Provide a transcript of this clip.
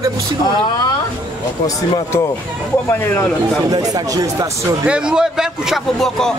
Pou si nou vle. Bòkò Simantò. Se nèg sa k jere estasyon 2 a. E m voye bèl kout chapo bòkò.